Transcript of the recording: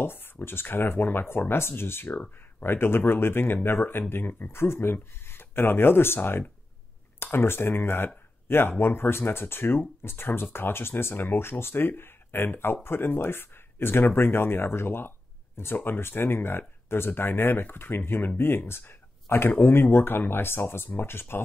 Which is kind of one of my core messages here, right? Deliberate living and never-ending improvement. And on the other side, understanding that, yeah, one person that's a 2 in terms of consciousness and emotional state and output in life is going to bring down the average a lot. And so understanding that there's a dynamic between human beings, I can only work on myself as much as possible.